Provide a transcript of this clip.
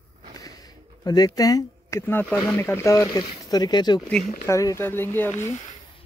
और देखते हैं कितना उत्पादन निकलता है और किस तरीके से उगती है, सारी डिटेल लेंगे अभी।